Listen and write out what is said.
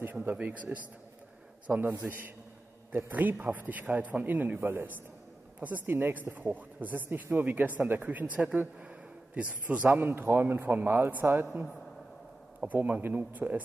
Unterwegs ist, sondern sich der Triebhaftigkeit von innen überlässt. Das ist die nächste Frucht. Das ist nicht nur wie gestern der Küchenzettel, dieses Zusammenträumen von Mahlzeiten, obwohl man genug zu essen